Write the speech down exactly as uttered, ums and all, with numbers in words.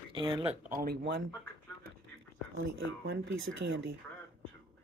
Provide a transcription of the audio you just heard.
And look, only one, only ate one piece of candy.